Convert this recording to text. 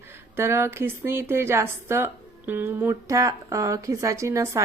तर खिसणी इथे जास्त मोठ्या खिसाची नसावी.